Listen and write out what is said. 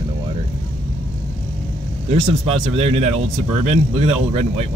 In the water. There's some spots over there near that old Suburban. Look at that old red and white one.